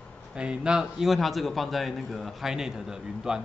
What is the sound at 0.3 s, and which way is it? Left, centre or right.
A man's voice, centre.